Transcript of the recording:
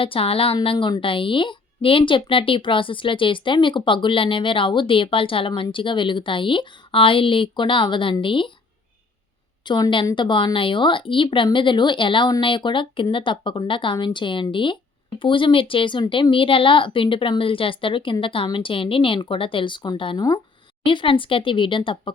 చాలా అందంగా ఉంటాయి. నేను చెప్పినట్టు ఈ ప్రాసెస్లో చేస్తే మీకు పగుళ్ళు అనేవి రావు, దీపాలు చాలా మంచిగా వెలుగుతాయి, ఆయిల్ లీక్ కూడా అవ్వదండి. చూడండి ఎంత బాగున్నాయో. ఈ ప్రమిదలు ఎలా ఉన్నాయో కూడా కింద తప్పకుండా కామెంట్ చేయండి. పూజ మీరు చేసుంటే మీరు ఎలా పిండి ప్రమిదలు చేస్తారో కింద కామెంట్ చేయండి, నేను కూడా తెలుసుకుంటాను. మీ ఫ్రెండ్స్కి అయితే ఈ వీడియోని తప్పకుండా.